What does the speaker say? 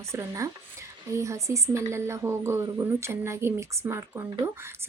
ಮೊಸರನ್ನ ಈ ಹಸಿ ಸ್ಮೆಲ್ಲೆಲ್ಲ ಹೋಗೋವರೆಗೂ ಚೆನ್ನಾಗಿ ಮಿಕ್ಸ್ ಮಾಡಿಕೊಂಡು.